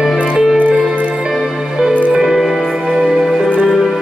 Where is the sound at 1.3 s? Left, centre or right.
Centre.